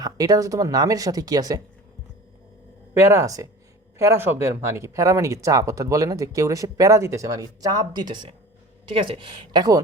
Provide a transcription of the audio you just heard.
এটা হচ্ছে তোমার নামের সাথে কি আছে? প্যারা আছে। প্যারা শব্দের মানে কি? প্যারা মানে কি? চাপ। অর্থাৎ বলে না যে কেউ এসে প্যারা দিতেছে, মানে চাপ দিতেছে, ঠিক আছে? এখন।